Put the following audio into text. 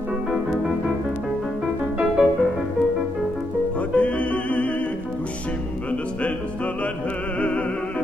Ade, du schimmerndes Fensterlein hell.